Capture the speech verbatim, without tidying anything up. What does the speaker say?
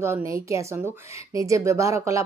ଆଉ ନେଇକି ଆସନ୍ତୁ, ନିଜେ ବ୍ୟବହାର କଲା।